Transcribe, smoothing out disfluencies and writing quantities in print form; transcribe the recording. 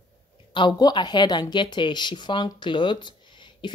I'll go ahead and get a chiffon cloth. If